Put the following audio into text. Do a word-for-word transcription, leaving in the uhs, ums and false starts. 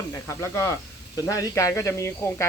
นะครับ แล้วก็ส่วนท่านอธิการก็จะมีโครงการ